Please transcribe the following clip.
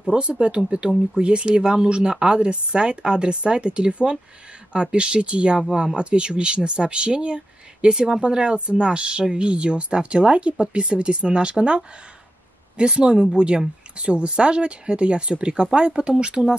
Вопросы по этому питомнику. Если вам нужен адрес, сайт, адрес сайта, телефон, пишите, я вам отвечу в личное сообщение. Если вам понравилось наше видео, ставьте лайки, подписывайтесь на наш канал. Весной мы будем все высаживать. Это я все прикопаю, потому что у нас